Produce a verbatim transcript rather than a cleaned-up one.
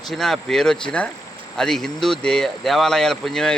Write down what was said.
వచ్చినా పేరు వచ్చినా అది హిందూ దే దేవాలయాల పుణ్యమే.